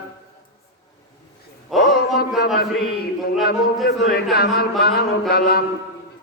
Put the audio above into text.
ও মক্কাবাসী, তোমরা বলতেছো এটা আমার বানানো কালাম।